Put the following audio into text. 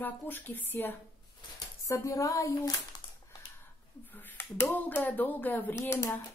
Ракушки все собираю долгое-долгое время.